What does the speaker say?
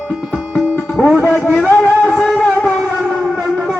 ಹುಡುಕಿದರೆ ಸಿಗದು ಎಂದೆಂದು.